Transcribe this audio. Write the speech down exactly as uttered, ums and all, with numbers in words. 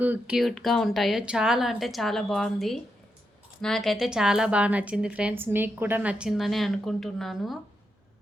క్యూట్గా ఉంటాయో. చాలా అంటే చాలా బాగుంది. నాకైతే చాలా బాగా నచ్చింది ఫ్రెండ్స్. మీకు కూడా నచ్చిందని అనుకుంటున్నాను.